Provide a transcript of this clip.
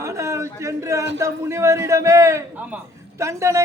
ஆனால் சென்று அந்த முனிவரிடமே தண்டனை.